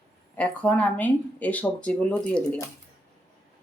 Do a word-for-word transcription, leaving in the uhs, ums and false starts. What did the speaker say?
এখন আমি এই সবজিগুলো দিয়ে দিলাম।